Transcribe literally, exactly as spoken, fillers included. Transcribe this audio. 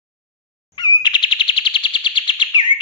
(no speech)